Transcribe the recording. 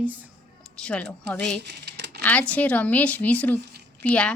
ચલો, હવે આ છે રમેશ 20 રૂપિયા.